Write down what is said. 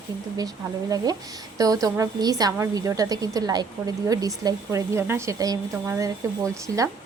কিন্তু বেশ ভালোই লাগে। তো তোমরা প্লিজ আমার ভিডিওটাতে কিন্তু লাইক করে দিও, ডিসলাইক করে দিও না, সেটাই আমি তোমাদেরকে বলছিলাম।